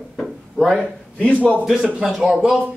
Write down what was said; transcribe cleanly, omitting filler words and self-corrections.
Right? These wealth disciplines are wealth